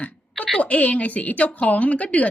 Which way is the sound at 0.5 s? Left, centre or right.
Left.